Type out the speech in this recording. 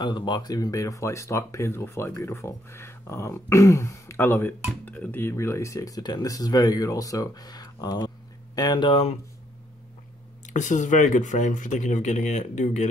Out of the box, even Betaflight stock PIDs will fly beautiful. I love it, the Relay CX210. This is very good also. This is a very good frame. If you're thinking of getting it, do get